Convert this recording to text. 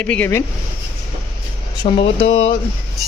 Cabin সম্ভবত।